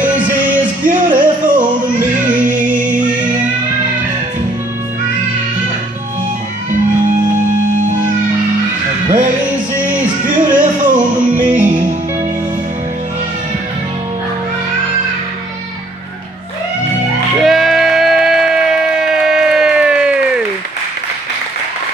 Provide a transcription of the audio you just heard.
Crazy is beautiful to me. Crazy is beautiful to me. Yay!